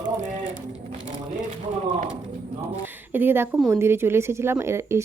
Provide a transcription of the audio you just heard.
এদিকে দেখো মন্দিরে চলে এসেছিলাম।